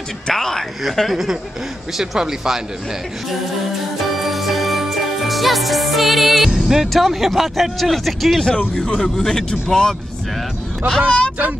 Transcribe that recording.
To die. We should probably find him, hey. Just a city. No, tell me about that chili tequila. So we went to Bob's. Yeah. Oh, bro, don't.